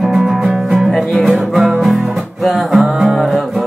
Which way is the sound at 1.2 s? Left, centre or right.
Centre.